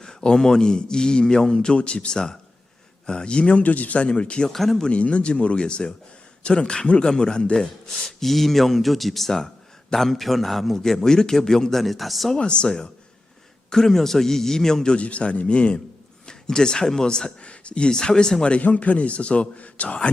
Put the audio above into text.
어머니 이명조 집사, 이명조 집사님을 기억하는 분이 있는지 모르겠어요. 저는 가물가물한데 이명조 집사, 남편 아무개 뭐 이렇게 명단에 다 써왔어요. 그러면서 이 이명조 집사님이 이제 이 사회생활의 형편에 있어서 저